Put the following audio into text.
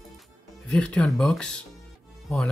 VirtualBox. Voilà.